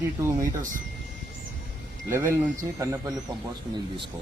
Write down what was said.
2 metres level నుంచి Kannepalli pump హౌస్కు నీళ్ళు తీసుకోవాలి.